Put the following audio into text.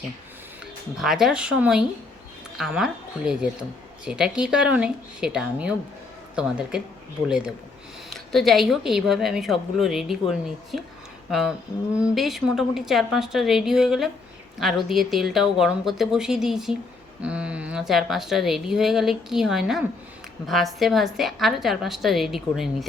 ভাজার সময়ই আমার খুলে যেত। সেটা কী কারণে সেটা আমিও তোমাদেরকে বলে দেবো। তো যাই হোক, এইভাবে আমি সবগুলো রেডি করে নিচ্ছি। বেশ মোটামুটি 4-5টা রেডি হয়ে গেলে, আর ওদিকে তেলটাও গরম করতে বসিয়ে দিয়েছি। 4-5টা রেডি হয়ে গেলে কি হয় না, ভাজতে ভাজতে আরও 4-5টা রেডি করে নিতে।